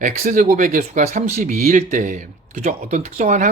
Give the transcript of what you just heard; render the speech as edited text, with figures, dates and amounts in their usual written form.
X제곱의 계수가 32일 때, 그죠? 어떤 특정한